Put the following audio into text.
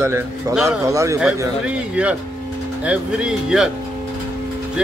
जालें सोलार येवपाचें. Every year.